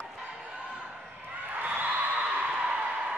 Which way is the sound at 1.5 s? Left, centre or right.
Right.